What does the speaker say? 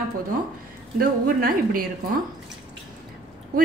போதும். இந்த ஊர்னா இப்படி இருக்கும்.